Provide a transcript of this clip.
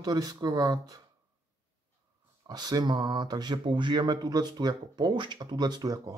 To riskovat? Asi má, takže použijeme tuhletu jako poušť a tuhletu jako